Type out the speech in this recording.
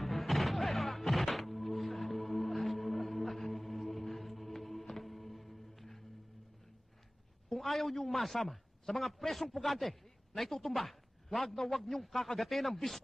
Kung ayaw niyong masama sa mga presong pugante na itutumba, huwag na huwag niyong kakagatin ang.